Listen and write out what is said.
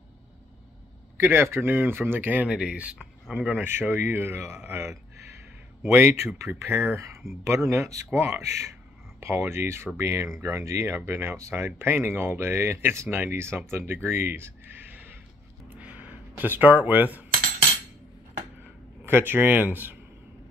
Good afternoon from the Cannadys. I'm going to show you a way to prepare butternut squash. Apologies for being grungy. I've been outside painting all day and it's 90 something degrees. To start with, cut your ends.